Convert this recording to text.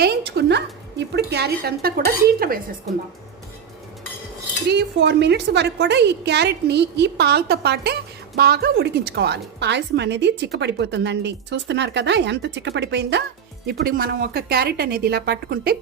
వేయించుకున్న ఇప్పుడు క్యారెట్ అంతా కూడా దీంట్లో వేసేసుకుందాం. 3-4 మినిట్స్ వరకు కూడా ఈ క్యారెట్ని ఈ పాలతో పాటే బాగా ఉడికించుకోవాలి. పాయసం అనేది చిక్కపడిపోతుందండి. చూస్తున్నారు కదా ఎంత చిక్కపడిపోయిందో. ఇప్పుడు మనం ఒక క్యారెట్ అనేది ఇలా పట్టుకుంటే